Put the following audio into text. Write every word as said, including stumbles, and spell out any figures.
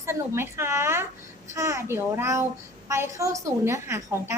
สนุกไหมคะ ค่ะ เดี๋ยวเราไปเข้าสู่เนื้อหาของการ